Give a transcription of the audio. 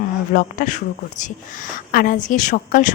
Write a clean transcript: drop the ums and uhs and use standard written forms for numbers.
ভ্লগটা শুরু করছি। আর আজকে সকাল।